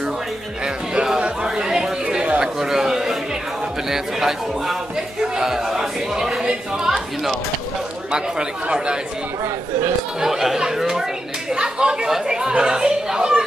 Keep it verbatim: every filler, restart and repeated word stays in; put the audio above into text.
And uh, I go to Bonanza High School. Uh, you know, my credit card I D is Andrew. What?